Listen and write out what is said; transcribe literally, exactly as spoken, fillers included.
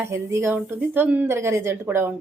హెల్తీగా ఉంటుంది, తొందరగా రిజల్ట్ కూడా ఉంటుంది.